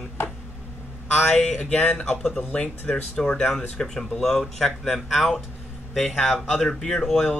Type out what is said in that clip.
Again, I'll put the link to their store down in the description below. Check them out. They have other beard oils.